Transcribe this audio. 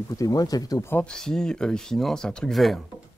Coûter moins de capitaux propres si ils financent un truc vert.